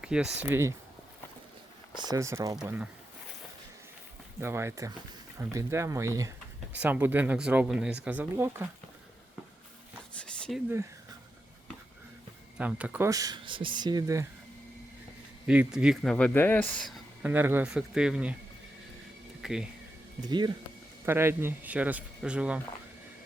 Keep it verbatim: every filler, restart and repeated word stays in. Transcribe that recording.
Є свій. Все зроблено. Давайте обійдемо, і сам будинок зроблений з газоблока. Тут сусіди. Там також сусіди. Вікна В Д С енергоефективні. Такий двір передній, ще раз покажу вам.